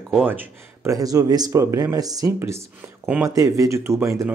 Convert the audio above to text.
Record. Para resolver esse problema é simples. Como a TV de tubo ainda não